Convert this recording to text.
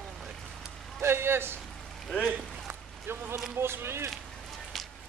Hey Yes. Hey. Jongen van den Bos weer hier.